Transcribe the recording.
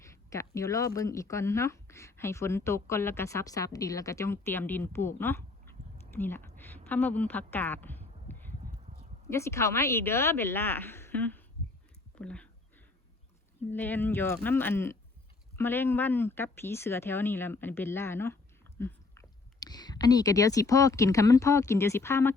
กะเดี๋ยวรอเบิ่งอีกก่อนเนาะ ให้ฝนตกก่อนแล้วก็สับๆดินแล้วก็จงเตรียมดินปลูกเนาะ นี่ล่ะพามาเบิ่งผักกาด เดี๋ยวสิเข้ามาอีกเด้อเบลล่าฮะ พุ่นล่ะ แล่นหยอกนำอัน แมลงวันกับผีเสื้อแถวนี้ล่ะอันเบลล่าเนาะ อันนี้ก็เดี๋ยวสิพอกิน คันมันพอกินเดี๋ยวสิพามา